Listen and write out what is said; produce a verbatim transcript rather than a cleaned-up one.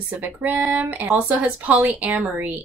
Pacific Rim, and also has polyamory.